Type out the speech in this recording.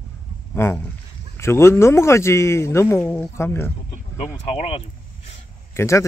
저거 넘어가지, 넘어가면. 또 너무 다 올라가지고. 괜찮다.